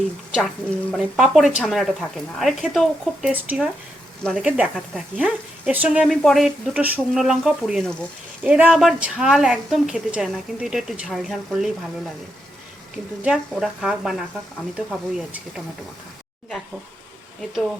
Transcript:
চাট মানে পাঁপড়ের ঝামেলাটা থাকে না, আর খেতেও খুব টেস্টি হয়। তোমাদেরকে দেখাতে থাকি। হ্যাঁ, এর সঙ্গে আমি পরে দুটো শুকনো লঙ্কাও পুড়িয়ে নেবো। এরা আবার ঝাল একদম খেতে চায় না, কিন্তু এটা একটু ঝাল ঝাল করলেই ভালো লাগে। কিন্তু যাক, ওরা খাক বা না খাক, আমি তো খাবোই আজকে টমেটো মাখা। দেখো, এ তো।